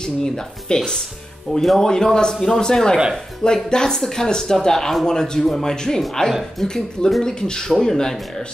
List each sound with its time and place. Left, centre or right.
0.0 s speech: centre
1.6 s speech: centre
1.9 s speech: centre